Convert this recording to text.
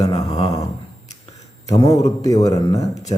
ತಮೋವೃತ್ತಿಯವರನ್ನು.